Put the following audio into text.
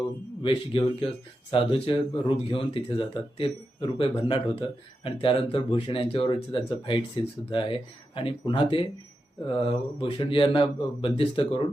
वेश घेऊन किंवा साधूचे रूप घेऊन तिथे जातात. ते रूपही भन्नाट होतं. आणि त्यानंतर भूषण यांच्याबरोबरचं त्यांचं फाईट सीनसुद्धा आहे आणि पुन्हा ते भूषणजी यांना बंदिस्त करून.